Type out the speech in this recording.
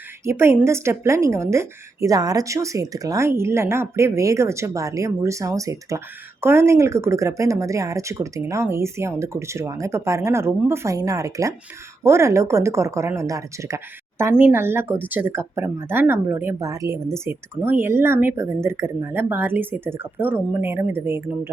இப்போ இந்த ஸ்டெப்பில் நீங்கள் வந்து இதை அரைச்சும் சேர்த்துக்கலாம், இல்லைன்னா அப்படியே வேக வச்ச பார்லியை முழுசாகவும் சேர்த்துக்கலாம். குழந்தைங்களுக்கு கொடுக்குறப்ப இந்த மாதிரி அரைச்சி கொடுத்தீங்கன்னா அவங்க ஈஸியாக வந்து குடிச்சிருவாங்க. இப்போ பாருங்கள், நான் ரொம்ப ஃபைனாக அரைக்கல, ஓரளவுக்கு வந்து கொர கொரன்னு வந்து அரைச்சிருக்கேன். தண்ணி நல்லா கொதிச்சதுக்கு அப்புறமா தான் நம்மளுடைய பார்லியை வந்து சேர்த்துக்கணும். எல்லாமே இப்போ வெந்திருக்கிறதுனால பார்லி சேர்த்ததுக்கப்புறம் ரொம்ப நேரம் இது வேகணுன்ற